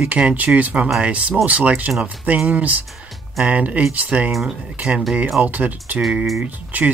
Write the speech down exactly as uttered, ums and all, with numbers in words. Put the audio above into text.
You can choose from a small selection of themes, and each theme can be altered to choose.